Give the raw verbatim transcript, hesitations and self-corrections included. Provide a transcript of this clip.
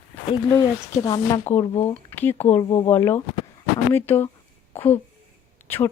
এগুলোই আজকে রান্না করব। কি করব বলো, আমি তো খুব ছোট।